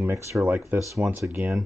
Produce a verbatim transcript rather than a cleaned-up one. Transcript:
Mixer like this once again.